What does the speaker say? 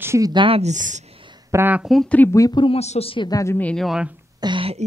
Atividades para contribuir por uma sociedade melhor?